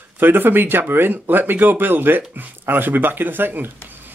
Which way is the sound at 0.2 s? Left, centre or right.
Right.